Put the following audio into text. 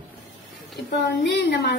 இப்போ வந்து இந்த